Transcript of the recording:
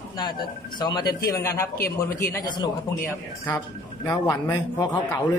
น่าจะซ้อมมาเต็มที่เหมือนกันครับ เกมบนเวทีน่าจะสนุกครับพรุ่งนี้ครับ ครับ แล้วหวั่นไหมเพราะเขาเก๋าเลย